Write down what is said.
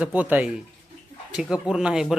पोत आहे, ठीक पूर्ण आहे.